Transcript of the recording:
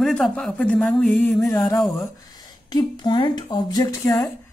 तो आपके दिमाग में यही इमेज आ रहा होगा कि पॉइंट ऑब्जेक्ट क्या है?